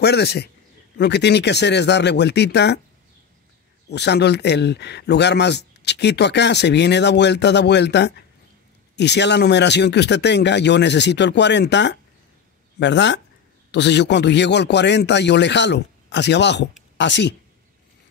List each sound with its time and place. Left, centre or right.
0.0 s a man's voice: left
3.9 s speech: left